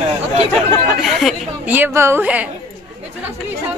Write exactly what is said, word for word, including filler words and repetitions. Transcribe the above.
ये बहू है।